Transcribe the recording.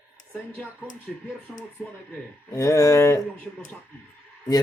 Sędzia kończy pierwszą odsłonę gry. Kierują się do szatni.